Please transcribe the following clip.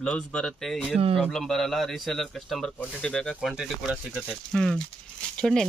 Blouse ಬರುತ್ತೆ, ಏನ್ problem ಬರಲ್ಲ. Reseller customer quantity ಬೇಕಾ, ಕ್ವಾಂಟಿಟಿ ಕೂಡ ಸಿಗುತ್ತೆ. చూడండి.